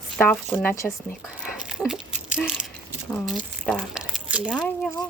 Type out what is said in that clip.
Ставку на часник. Ось так, розділяю його.